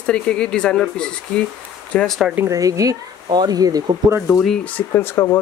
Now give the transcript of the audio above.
इस तरीके की डिज़ाइनर पीसेस की जो है स्टार्टिंग रहेगी। और ये देखो पूरा डोरी सीक्वेंस का वर्क।